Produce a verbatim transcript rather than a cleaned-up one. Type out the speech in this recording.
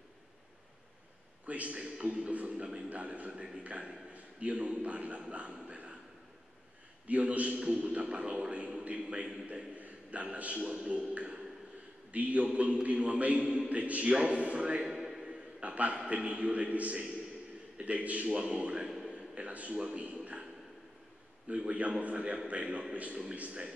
Questo è il punto fondamentale, fratelli cari. Dio non parla a vanvera. Dio non sputa parole inutilmente dalla sua bocca. Dio continuamente ci offre la parte migliore di sé, ed è il suo amore, è la sua vita. Noi vogliamo fare appello a questo mistero.